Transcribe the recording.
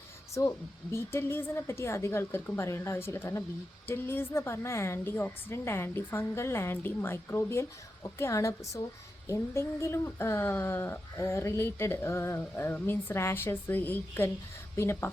So Beetal ലീവ്സിനെ പറ്റി അധികം ആൾക്കാർക്കും പറയേണ്ട ആവശ്യമില്ല. കാരണം ബീറ്റൽ ലീവ്സ് എന്ന് പറഞ്ഞാൽ anti oxidant, anti fungal, anti microbial ഒക്കെയാണ്. സോ എന്തെങ്കിലും related means rashes, ഏക്കൻ, പിന്നെ